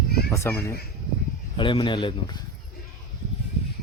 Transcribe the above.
ಹೊಸ ಮನೆ, ಹಳೆ ಮನೆ ಅಲ್ಲೇ ನೋಡ್ರಿ.